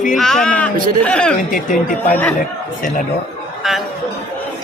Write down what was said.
Feel ka ng 2025 elect senador?